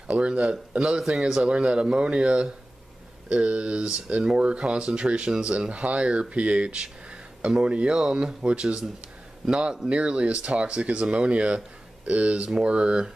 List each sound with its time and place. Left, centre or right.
0.2 s speech: right
8.4 s speech: right